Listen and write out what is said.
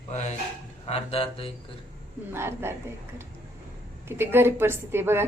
अर्धा अर्धा एकर. अर्धा अर्धा एकर. किती गरीब परिस्थिती आहे बघा.